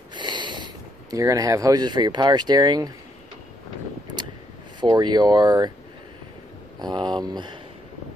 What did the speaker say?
You're going to have hoses for your power steering, for your